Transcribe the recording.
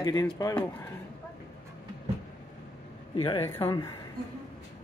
Gideon's Bible. You got aircon.